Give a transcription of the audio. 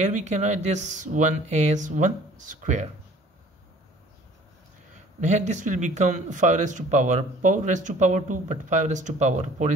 Here we can write this 1 as 1 square. Now here this will become 5 raised to power 4 raised to power 2, but 5 raised to power 4.